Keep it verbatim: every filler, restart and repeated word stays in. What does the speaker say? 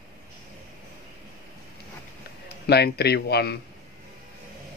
nine three one.